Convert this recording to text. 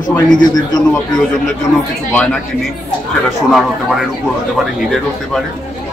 সবাই নিজেদের জন্য বা প্রিয়জনদের জন্য কিছু গয়না কিনি, সেটা সোনার হতে পারে, রূপোর হতে পারে, হীরের হতে পারে।